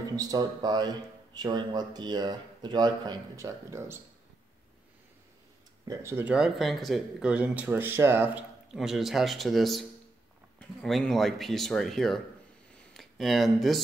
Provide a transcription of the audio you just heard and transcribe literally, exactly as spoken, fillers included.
We can start by showing what the, uh, the drive crank exactly does. Okay, so the drive crank is it goes into a shaft which is attached to this ring-like piece right here. And this